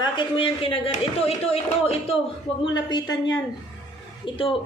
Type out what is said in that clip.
Bakit mo yan kinagat? Ito, ito, ito, ito. Huwag mo lapitan yan. Ito.